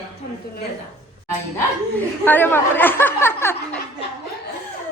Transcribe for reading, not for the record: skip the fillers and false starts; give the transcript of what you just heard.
अरे बापरे.